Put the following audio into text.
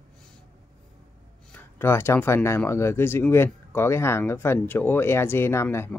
Rồi trong phần này mọi người cứ giữ nguyên, có cái hàng cái phần chỗ EG5 này.